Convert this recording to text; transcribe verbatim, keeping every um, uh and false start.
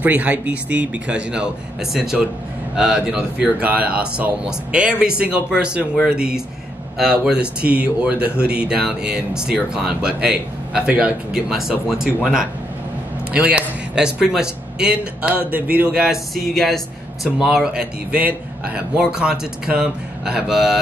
Pretty hype beastie because, you know, essential, uh, you know, the fear of God. I saw almost every single person wear these, uh, wear this tee or the hoodie down in SneakerCon. But hey, I figure I can get myself one too. Why not? Anyway, guys, that's pretty much end of the video, guys. See you guys tomorrow at the event. I have more content to come. I have a